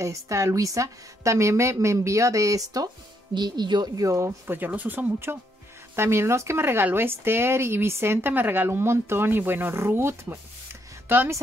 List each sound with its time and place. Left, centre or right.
0.0 s speech: right
3.3 s speech: right
3.9 s speech: right
4.6 s speech: right
5.9 s speech: right